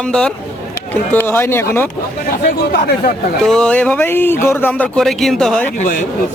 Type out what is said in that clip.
দর কিন্তু হয়নি এখনো। তো এভাবেই গরু দাম দর করে কিনতে হয়।